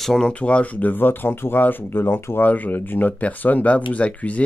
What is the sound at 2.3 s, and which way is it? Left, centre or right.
Speech, left.